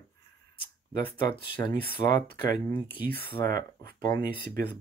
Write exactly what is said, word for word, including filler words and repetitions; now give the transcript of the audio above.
Достаточно не сладкая, не кислая, вполне себе.